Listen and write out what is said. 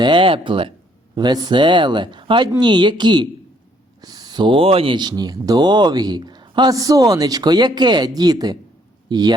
Тепле, веселе, а дні які? Сонячні, довгі. А сонечко яке, діти?